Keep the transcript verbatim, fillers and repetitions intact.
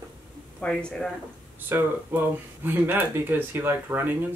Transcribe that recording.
Why do you say that? So, well, we met because he liked running and